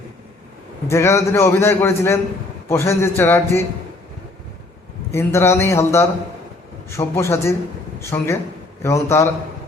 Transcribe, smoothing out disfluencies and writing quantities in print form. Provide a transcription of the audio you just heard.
যেখানে তিনি অভিনয় করেছিলেন প্রসেনজিৎ চ্যাটার্জি, ইন্দ্রাণী হালদার, সব্যসাচীর সঙ্গে এবং তার।